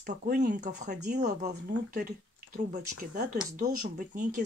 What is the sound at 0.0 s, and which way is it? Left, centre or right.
Speech, right.